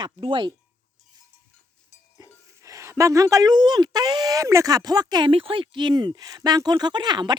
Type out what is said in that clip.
จับด้วย บางครั้งก็ล่วงเต็มเลยค่ะ เพราะว่าแกไม่ค่อยกิน บางคนเขาก็ถามว่า